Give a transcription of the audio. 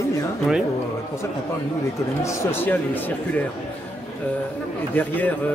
Hein, oui. C'est pour ça qu'on parle, nous, d'économie sociale et circulaire. Et derrière